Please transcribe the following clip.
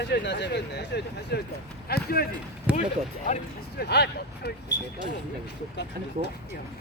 다시 해야지. 다시 해야지. 다시 해야지. 다시 해야지. 될것 같아. 아니, 다시 해야지.